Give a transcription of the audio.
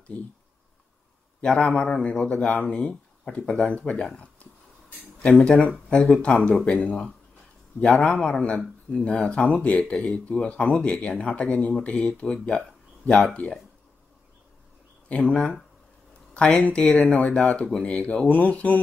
ජරා මරණ නිරෝධ ගාමිනී පටිපදාංච පජානාති. දැන් මෙතන සැරියුත් හාමුදුරුවෝ පෙන්නනවා ජරා මරණ සමුදයට හේතුව, සමුදය කියන්නේ හට ගැනීමට හේතුව ජාතියයි. එහෙමනම් කයෙන් තේරෙන ඔය ධාතු ගුණයක උණුසුම්.